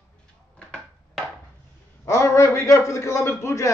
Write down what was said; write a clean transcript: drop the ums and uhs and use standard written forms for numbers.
All right, we got for the Columbus Blue Jackets.